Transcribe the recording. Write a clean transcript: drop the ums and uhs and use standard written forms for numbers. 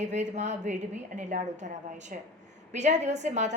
નૈવેદ્યમાં વેડમી અને લાડુ ધરાવાય છે. બીજા દિવસે માતા.